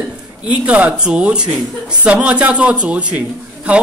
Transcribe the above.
一个族群。什么叫做族群？同